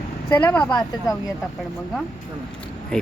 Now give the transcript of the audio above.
चला बाबा, आता जाऊयात आपण मग. हा.